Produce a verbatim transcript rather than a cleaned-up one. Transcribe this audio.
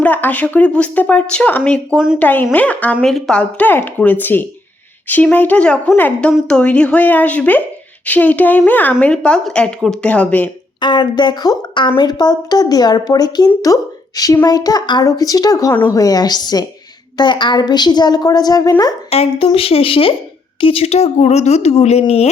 তোমরা আশা করি বুঝতে পারছো আমি কোন টাইমে আমের পাল্পটা অ্যাড করেছি। সিমাইটা যখন একদম তৈরি হয়ে আসবে সেই টাইমে আমের পাল্প অ্যাড করতে হবে। আর দেখো, আমের পাল্পটা দেওয়ার পরে কিন্তু সিমাইটা আরও কিছুটা ঘন হয়ে আসছে, তাই আর বেশি জাল করা যাবে না। একদম শেষে কিছুটা গুঁড়ো দুধ গুলে নিয়ে।